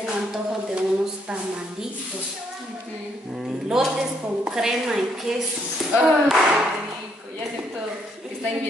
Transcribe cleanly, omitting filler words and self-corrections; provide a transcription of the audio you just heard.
Tengo antojo de unos tamalitos, elotes con crema y queso. Ay, qué rico, ya siento que está en mi